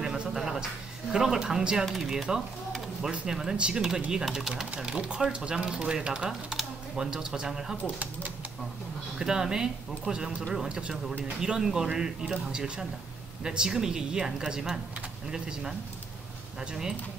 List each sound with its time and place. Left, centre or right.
0.0 s a sound: centre
1.1 s a woman's voice: centre
9.2 s a woman's voice: centre